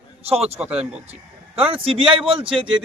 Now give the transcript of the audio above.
সহজ কথায় আমি বলছি, কারণ সিবিআই বলছে যে।